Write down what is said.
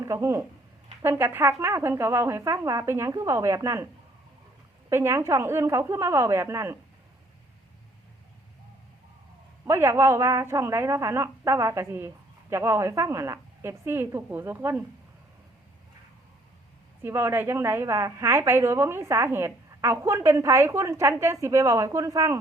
ก็ฮู้ เพิ่นก็ทักมา เพิ่นก็เว้าให้ฟังว่าเป็นหยังคือเว้าแบบนั้น เป็นหยังช่องอื่นเขาคือมาเว้าแบบนั้น บ่อยากเว้าว่าช่องใดเนาะค่ะเนาะ แต่ว่าก็สิอยากเว้าให้ฟังนั่นล่ะ เอฟซีทุกผู้ทุกคน สิเว้าได้จั่งใดว่าหายไปโดยบ่มีสาเหตุ เอา คุณเป็นไผคุณ ฉันจั่งสิไปเว้าให้คุณฟัง